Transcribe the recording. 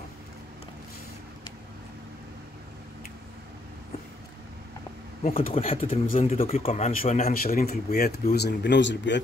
ممكن تكون حتة الميزان دي دقيقة معانا شوية، ان إحنا شغالين في البويات، بنوزن البويات.